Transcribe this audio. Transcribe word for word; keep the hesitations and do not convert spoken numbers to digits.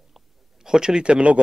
Hoće li te mnogo